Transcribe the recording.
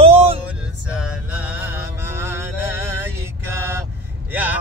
سلام عليك. يا.